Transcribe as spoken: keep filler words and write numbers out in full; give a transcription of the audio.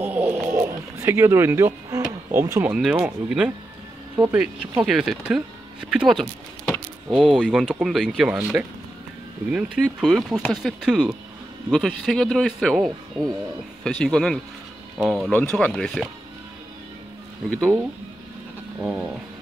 세 개가 들어있는데요. 엄청 많네요. 여기는 슈퍼, 슈퍼 계열 세트 스피드 버전. 오, 이건 조금 더 인기가 많은데, 여기는 트리플 부스터 세트. 이것도 세 개가 들어있어요. 오, 대신 이거는 어, 런처가 안 들어있어요. 여기도 어.